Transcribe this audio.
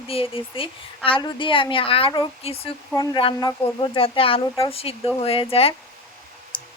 দিয়ে দিছি। আলু দিয়ে আমি আরও কিছুক্ষণ রান্না করব যাতে আলুটাও সিদ্ধ হয়ে যায়।